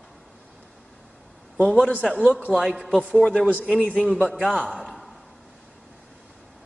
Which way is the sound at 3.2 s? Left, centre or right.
Left.